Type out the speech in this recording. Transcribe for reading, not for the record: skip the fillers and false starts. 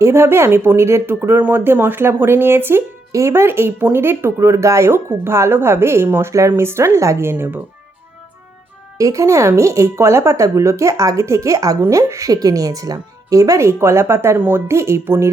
এভাবে আমি পনিরের টুকরোর মধ্যে মশলা ভরে নিয়েছি। এবার এই পনিরের টুকরোর গায়েও খুব ভালোভাবে এই মশলার মিশ্রণ লাগিয়ে নেব। এখানে আমি এই কলা পাতাগুলোকে আগে থেকে আগুনে সেঁকে নিয়েছিলাম। এবার এই কলা পাতার মধ্যে এই পনির।